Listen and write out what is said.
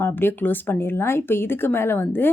அப்படியே க்ளோஸ் பண்ணிடலாம். இப்போ இதுக்கு மேலே வந்து